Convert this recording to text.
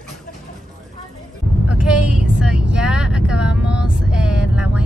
Ok, so ya acabamos en la.